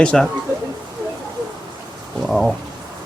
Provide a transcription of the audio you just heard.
Guys, ah. Wow.